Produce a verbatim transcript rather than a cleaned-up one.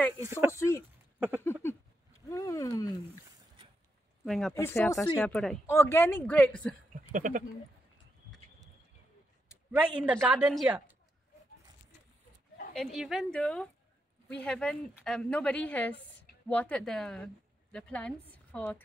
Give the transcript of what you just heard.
It's so sweet. Mm. Venga, pasea, pasea por ahí. Organic grapes. Right in the garden here. And even though we haven't, um, nobody has watered the the plants for.